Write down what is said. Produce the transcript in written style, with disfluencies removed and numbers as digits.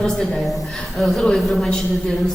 Розглядаємо героїв Роменщини.